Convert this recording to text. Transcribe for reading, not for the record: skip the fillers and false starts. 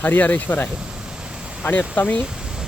हरिहरेश्वर आहे. आणि आत्ता मी